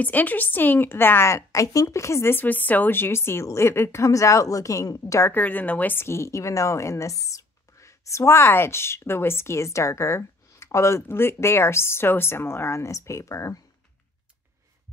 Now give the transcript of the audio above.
It's interesting that I think because this was so juicy, it comes out looking darker than the whiskey, even though in this swatch, the whiskey is darker. Although they are so similar on this paper.